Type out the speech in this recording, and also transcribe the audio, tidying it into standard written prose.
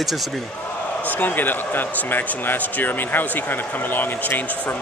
Sabino. Stormgate got some action last year. I mean, how has he kind of come along and changed from